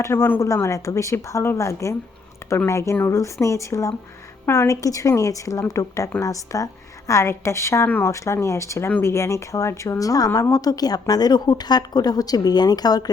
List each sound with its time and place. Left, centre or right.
0.0 s a woman's voice: left